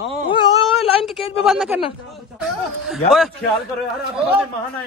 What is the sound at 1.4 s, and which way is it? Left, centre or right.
Speech, centre.